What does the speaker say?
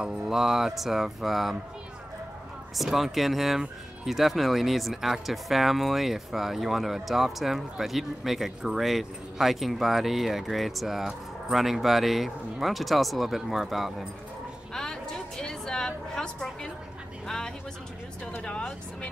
A lot of spunk in him. He definitely needs an active family if you want to adopt him, but he'd make a great hiking buddy, a great running buddy. Why don't you tell us a little bit more about him? Duke is housebroken. He was introduced to other dogs. I mean,